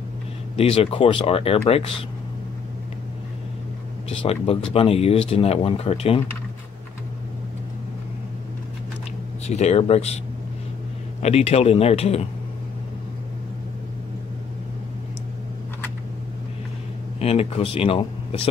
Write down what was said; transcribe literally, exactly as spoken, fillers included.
These, of course, are air brakes, just like Bugs Bunny used in that one cartoon. See the air brakes? I detailed in there too. And of course, you know, the